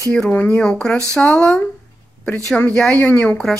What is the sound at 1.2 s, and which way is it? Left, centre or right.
Speech, left.